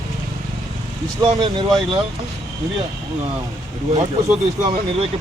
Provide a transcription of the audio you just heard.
இஸ்லாமிய நிர்வாகிகளால் வக்ஃபு சொத்து இஸ்லாமிய நிர்வகிக்க.